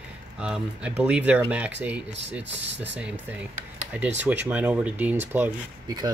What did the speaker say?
I believe they're a Max 8. It's the same thing. I did switch mine over to Dean's plug because